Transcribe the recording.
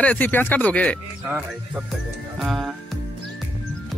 अरे ऐसे प्याज काट दोगे? हाँ भाई, सब कटेंगे। हाँ।